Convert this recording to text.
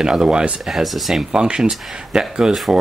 And otherwise it has the same functions. That goes for